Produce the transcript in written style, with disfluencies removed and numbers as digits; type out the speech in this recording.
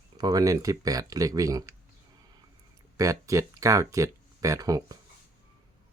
เพราะว่าเน้นที่ 8 เลขวิ่ง 87 97 86